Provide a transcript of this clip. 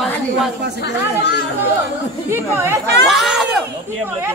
Digo, ese.